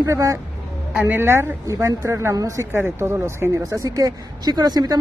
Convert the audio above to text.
Va a anhelar y va a entrar la música de todos los géneros. Así que, chicos, los invitamos.